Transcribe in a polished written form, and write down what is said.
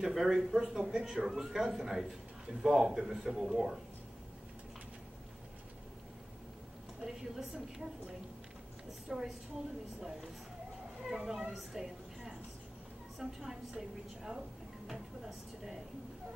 A very personal picture of Wisconsinites involved in the Civil War. But if you listen carefully, the stories told in these letters don't always stay in the past. Sometimes they reach out and connect with us today.